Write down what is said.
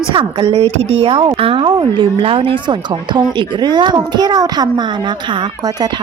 ฉ่ำๆกันเลยทีเดียว อ้าวลืมเล่าในส่วนของธงอีกเรื่องธงที่เราทำมานะคะ ก็จะท